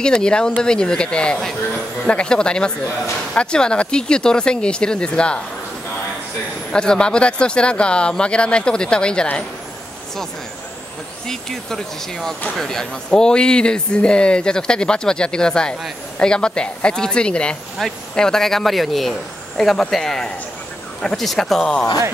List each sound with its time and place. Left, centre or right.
0.0 s speech: centre
6.7 s speech: centre
11.2 s speech: centre